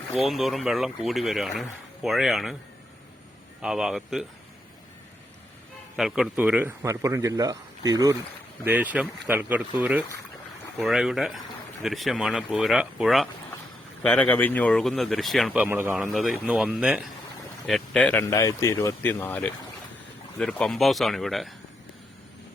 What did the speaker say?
പോകുന്തോറും വെള്ളം കൂടി വരികയാണ്. പുഴയാണ് ആ ഭാഗത്ത്. തലക്കടത്തൂർ, മലപ്പുറം ജില്ല, തിരൂർ ദേശം തലക്കടത്തൂർ പുഴയുടെ ദൃശ്യമാണ്. പുഴ കര കവിഞ്ഞൊഴുകുന്ന ദൃശ്യമാണ് ഇപ്പോൾ നമ്മൾ കാണുന്നത്. ഇന്ന് 1/8/2024. ഇതൊരു പമ്പ് ഹൗസാണ് ഇവിടെ.